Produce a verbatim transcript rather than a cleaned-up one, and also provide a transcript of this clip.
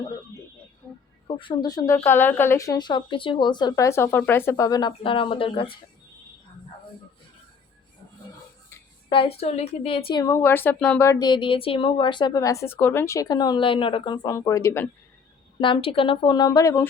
খুব সুন্দর সুন্দর কালার কালেকশন, সব কিছু wholesale price, offer প্রাইসে পাবেন আপনারা আমাদের কাছে। প্রাইসটাও লিখে দিয়েছি, imo WhatsApp number দিয়ে দিয়েছি। ইমো হোয়াটসঅ্যাপে মেসেজ করবেন, সেখানে online order confirm করে দিবেন। নাম, ঠিকানা, ফোন নাম্বার এবং।